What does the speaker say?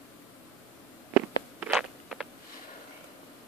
(no speech)